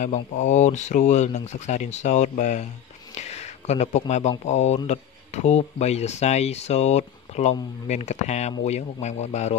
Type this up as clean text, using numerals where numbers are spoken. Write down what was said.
បងប្អូនស្រួលនឹងសិក្សារៀនសូត្របាទគ្រាន់តែពុកម៉ែបងប្អូនដុតធូប3សរសៃសូត្រផ្លុំមានកថាមួយហ្នឹងពុកម៉ែបងប្អូនបាទ។